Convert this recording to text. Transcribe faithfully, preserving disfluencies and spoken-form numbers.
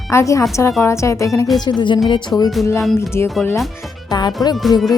আর কি হাতছাড়া করা যায়। তো এখানে কিছু দুজন মিলে ছবি তুললাম, ভিডিও করলাম, তারপরে ঘুরে ঘুরে।